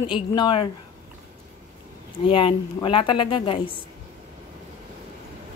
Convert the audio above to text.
Ignore. Ayan, wala talaga, guys.